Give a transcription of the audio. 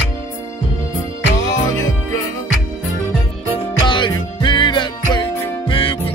Oh, yeah, girl. How you be that way you be with